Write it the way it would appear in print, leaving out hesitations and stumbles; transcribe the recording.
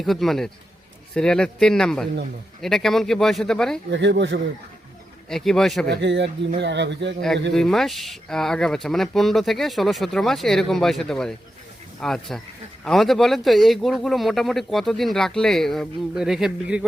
নিখুঁত মানের, সিরিয়ালের 3 নাম্বার। 3 নম্বর। এটা কেমন কি বয়স হতে পারে? একই বয়স হবে। একই বয়স হবে। একই, 1-2 মাস আগা পিছিয়ে। 1-2 মাস আগা পাছা, মানে 15 থেকে 16-17 মাস এরকম বয়স হতে পারে। আচ্ছা, আমাদের বলেন তো এই গরুগুলো মোটামুটি কতদিন রাখলে রেখে বিক্রি?